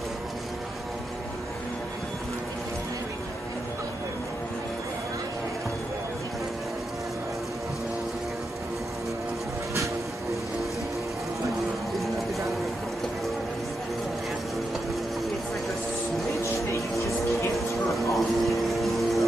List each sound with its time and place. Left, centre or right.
16.4 s music: left
18.1 s vehicle: centre